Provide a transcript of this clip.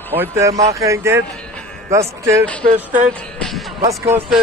Heute machen Geld, das Geld bestellt. Was kostet?